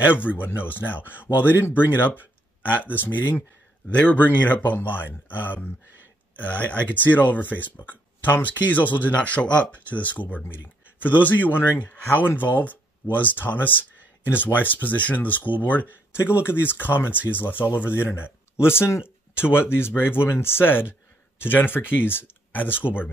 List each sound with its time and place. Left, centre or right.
0.0 s speech: left
16.4 s speech: left
19.3 s speech: left